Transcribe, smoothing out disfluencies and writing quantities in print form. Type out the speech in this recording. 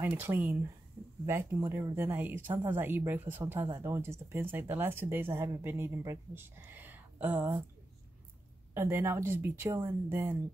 To clean, vacuum, whatever. Then sometimes I eat breakfast, sometimes I don't. It just depends. Like the last 2 days I haven't been eating breakfast. And then I would just be chilling. Then